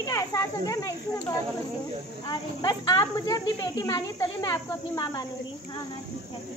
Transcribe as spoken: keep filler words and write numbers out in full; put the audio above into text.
का एहसास हो गया, मैं इसी में बहुत खुश हूँ। बस आप मुझे अपनी बेटी मानिए, तभी मैं आपको अपनी माँ मानूंगी। हाँ हाँ ठीक है।